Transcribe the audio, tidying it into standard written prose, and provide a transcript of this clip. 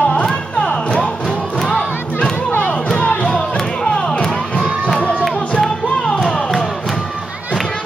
安打，刘福豪，刘福豪，加油，刘福豪！小破，小破，小破！